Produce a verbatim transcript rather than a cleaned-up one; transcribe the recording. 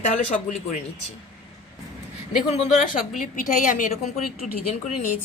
তাহলে সবগুলি করে নিচ্ছি। দেখুন বন্ধুরা, সবগুলি পিঠাই আমি এরকম করে একটু ডিজাইন করে নিয়েছি।